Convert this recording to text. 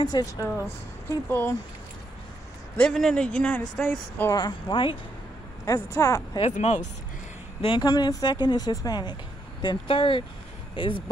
Percentage of people living in the United States are white as the top, as the most. Then coming in second is Hispanic. Then third is